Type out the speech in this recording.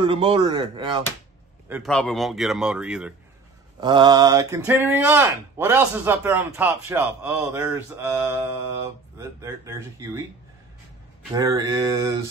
The motor in there. Now, it probably won't get a motor either. Continuing on, what else is up there on the top shelf? Oh, there's a Huey. There is